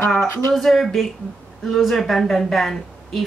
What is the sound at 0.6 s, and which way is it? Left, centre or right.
A woman's voice, centre.